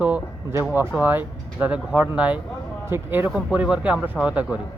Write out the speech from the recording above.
যেমন অসহায়, যাদের ঘর নাই, ঠিক এরকম পরিবারকে আমরা সহায়তা করি।